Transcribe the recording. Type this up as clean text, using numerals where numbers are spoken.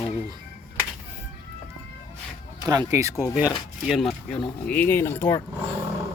Crankcase cover. Yan, yun, oh. Ang ingay ng torque.